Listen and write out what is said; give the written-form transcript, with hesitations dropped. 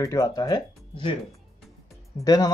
आता है 0। Then.